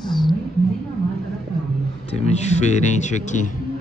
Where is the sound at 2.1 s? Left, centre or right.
Left.